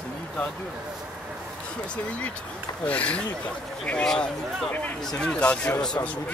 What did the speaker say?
5 minutes d'arrêt de jeu. 5 minutes. Ouais, 10 minutes là. 5 minutes d'arrêt de jeu.